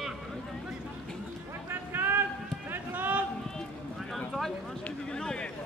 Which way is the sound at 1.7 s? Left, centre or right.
Right.